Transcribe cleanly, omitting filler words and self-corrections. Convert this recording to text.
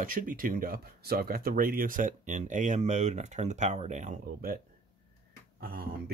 It should be tuned up. So I've got the radio set in AM mode, and I've turned the power down a little bit.